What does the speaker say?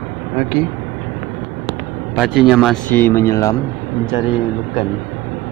Okey. Pakciknya masih menyelam mencari lukan.